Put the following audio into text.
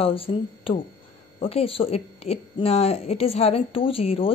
1002. Okay, so it is having two zeros.